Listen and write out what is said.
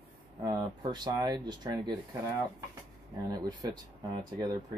per side, just trying to get it cut out, and it would fit together pretty.